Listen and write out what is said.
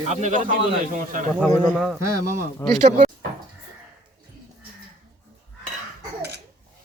আপনি করে দিব না, সমস্যা নাই। কথা বলো না। হ্যাঁ মামা। ডিস্টার্ব।